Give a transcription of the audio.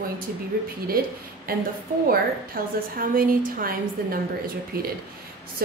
Going to be repeated, and the 4 tells us how many times the number is repeated. So